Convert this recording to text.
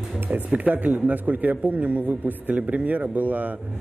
Спектакль, насколько я помню, мы выпустили, премьера была.